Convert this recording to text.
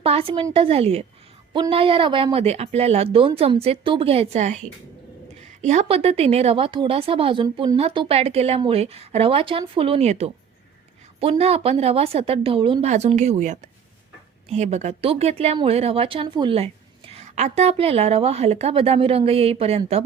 5 मिनिटं झाली आहेत. पुन्हा या रव्यामध्ये आपल्याला 2 चमचे तूप घ्यायचं आहे. ह्या पद्धतीने रवा थोडासा भाजून पुन्हा तूप ॲड केल्यामुळे रवा छान फुलून येतो. पुन्हा आपण रवा सतत ढवळून भाजून घेऊयात. हे बघा, तूप घेतल्यामुळे रवा छान फुललाय. आता आपल्याला रवा हलका बदामी रंग येईपर्यंत.